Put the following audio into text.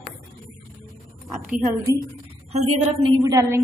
आपकी हल्दी। हल्दी अगर आप नहीं भी डालेंगे।